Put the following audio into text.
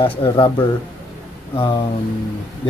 Rubber.